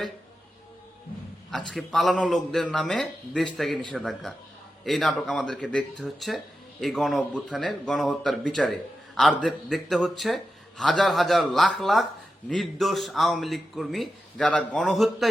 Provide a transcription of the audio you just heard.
আজকে পালানো লোকদের নামে দেশ থেকে নিষেধাজ্ঞা। এই নাটক আমাদেরকে দেখতে হচ্ছে এই গণ অভ্যুত্থানের গণহত্যার বিচারে। আর দেখতে হচ্ছে হাজার হাজার লাখ লাখ নির্দোষ আওয়ামী লীগ কর্মী যারা গণহত্যায়।